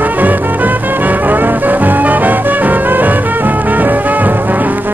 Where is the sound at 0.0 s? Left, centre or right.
Right.